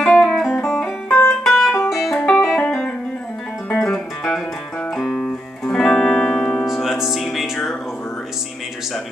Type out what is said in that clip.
So that's C major over a C major 7